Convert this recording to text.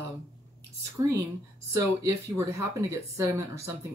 screen, so if you were to happen to get sediment or something